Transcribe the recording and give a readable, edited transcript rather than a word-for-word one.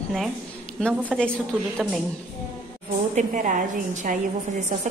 Né? Não vou fazer isso tudo também. Vou temperar, gente. Aí eu vou fazer só essa.